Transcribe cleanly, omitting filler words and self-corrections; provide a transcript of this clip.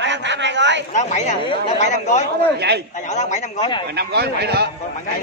Tháng 8 2 gói. Tháng 7 nè, tháng 7 5 gói. Gì? Tài nhỏ tháng 7 5 gói. 5 gói 7 nữa.